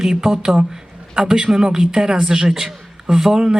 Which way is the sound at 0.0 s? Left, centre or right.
Centre.